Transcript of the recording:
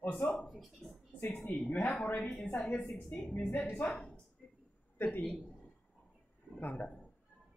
Also 60. You have already inside here 60, means that this one 30. Faham tak?